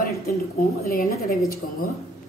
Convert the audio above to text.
எடுத்துட்டு இருக்கோம். அதில் எண்ணெய் தடவி வச்சுக்கோங்க.